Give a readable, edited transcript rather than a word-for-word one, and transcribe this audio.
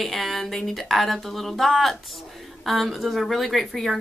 And they need to add up the little dots. Those are really great for younger.